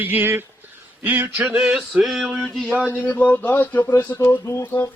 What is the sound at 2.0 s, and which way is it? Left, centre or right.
Male singing, centre.